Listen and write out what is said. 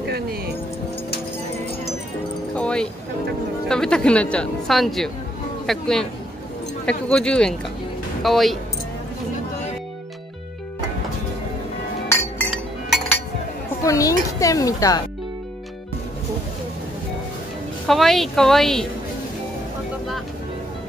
かに。かわいい。食べたくなっちゃう。30、100円、150円か。かわいい。ここ人気店みたい。かわいいかわいい。本当だ。